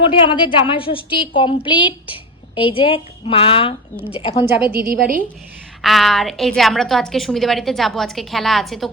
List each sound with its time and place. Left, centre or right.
0.0 s a woman's voice: centre
4.7 s a woman's voice: right
5.8 s a woman's voice: centre